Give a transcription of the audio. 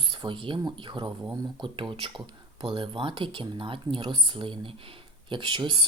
Своєму ігровому куточку, поливати кімнатні рослини. Якщо